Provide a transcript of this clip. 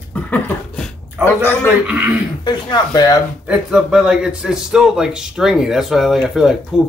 I was actually, it's not bad. It's but like it's still like stringy. That's why I feel like poop.